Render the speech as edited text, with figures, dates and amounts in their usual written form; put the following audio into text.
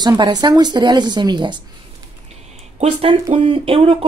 Son para sándwich, cereales y semillas. Cuestan 1,99 euro.